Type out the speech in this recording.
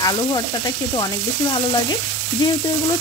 আলু ভর্তাটা খেতে অনেক বেশি ভালো লাগে। যেহেতু এগুলো